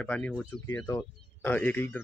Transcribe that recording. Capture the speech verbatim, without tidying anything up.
पानी हो चुकी है, तो एक लीटर।